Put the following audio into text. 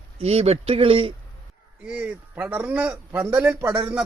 ഈ വെട്ടുകിളി ഈ പന്തലിൽ പടരുന്ന